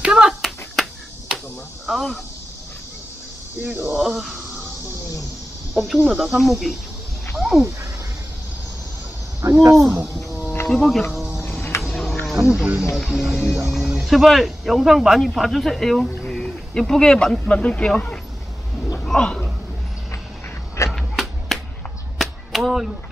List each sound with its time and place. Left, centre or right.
0.0 s finger snapping: centre
1.9 s speech: centre
3.6 s speech: right
3.9 s speech: centre
6.0 s speech: centre
9.4 s speech: right
10.7 s speech: centre
11.9 s a sound: centre
12.4 s speech: centre
18.9 s a sound: centre
20.9 s a sound: centre
22.2 s whip: centre